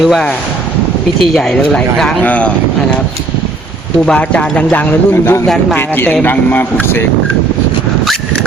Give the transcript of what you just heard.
ว่า พิธีใหญ่หลายครั้งนะครับ ครูบาอาจารย์ดังๆในรุ่นยุคนั้นมากันเต็ม ดังมาปลุกเสก